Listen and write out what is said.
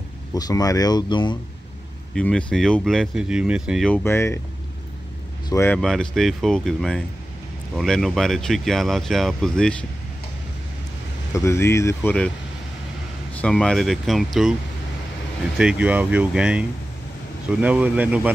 What somebody else doing. You missing your blessings, you missing your bag. So everybody stay focused, man. Don't let nobody trick y'all out y'all position. Cause it's easy for somebody to come through and take you off your game. So never let nobody.